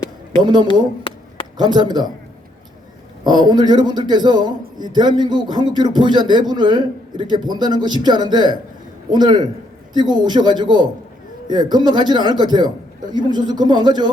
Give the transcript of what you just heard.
너무너무 감사합니다. 오늘 여러분들께서 이 대한민국 한국기록 보유자 네 분을 이렇게 본다는 거 쉽지 않은데 오늘 뛰고 오셔가지고 예, 금방 가지는 않을 것 같아요. 이봉주 선수 금방 안 가죠?